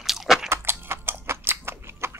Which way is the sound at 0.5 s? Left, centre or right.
Right.